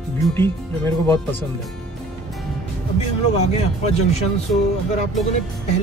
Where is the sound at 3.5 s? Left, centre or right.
Centre.